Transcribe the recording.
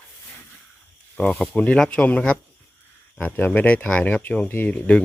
ก็ขอบคุณที่รับชมนะครับ อาจจะไม่ได้ถ่ายนะครับช่วงที่ดึง